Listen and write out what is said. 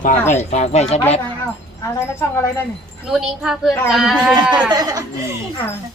ฝากไว้ ฝากไว้สำหรับ เอาอะไรนะ ช่องอะไรนะเนี่ย หนูนิ้งพาเพลินจ้า อ่า